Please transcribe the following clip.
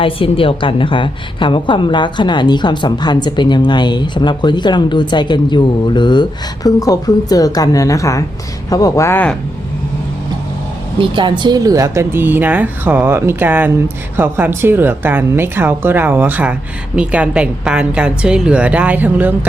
เช่นเดียวกันนะคะ ถามว่าความรักขณะนี้ความสัมพันธ์จะเป็นยังไงสำหรับคนที่กำลังดูใจกันอยู่ หรือเพิ่งคบเพิ่งเจอกันนะคะเขาบอกว่า มีการช่วยเหลือกันดีนะ มีการขอความช่วยเหลือกันไม่เขาก็เราอะค่ะ มีการแบ่งปันการช่วยเหลือได้ทั้งเรื่อง